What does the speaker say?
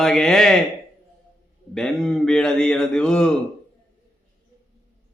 ಬೆಂಬಿಡದಿರದು.